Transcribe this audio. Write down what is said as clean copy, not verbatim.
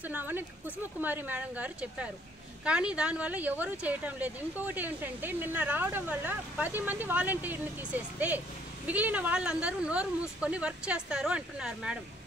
చేస్తున్నామని కుసుమకుమారి మేడం గారు చెప్పారు. కానీ దానివల్ల ఎవరూ చేయటం లేదు. ఇంకొకటి ఏంటంటే నిన్న రావడం వల్ల 10 మంది వాలంటీర్ని తీసేస్తే మిగిలిన వాళ్ళందరూ నోరు మూసుకొని వర్క్ చేస్తారు అంటున్నారు మేడం.